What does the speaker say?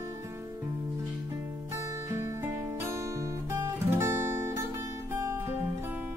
(no speech)